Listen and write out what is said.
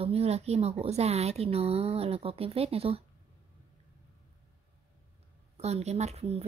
Giống như là khi mà gỗ già ấy thì nó gọi là có cái vết này thôi. Còn cái mặt.